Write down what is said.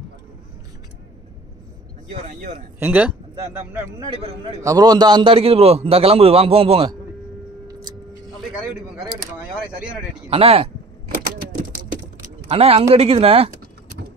எங்க ப்ரோ? இந்த அந்த அடிக்குது ப்ரோ. இந்த கிளம்புது, வாங்க போங்க போங்க. அண்ணே அண்ணே அங்கே அடிக்குதுண்ணே.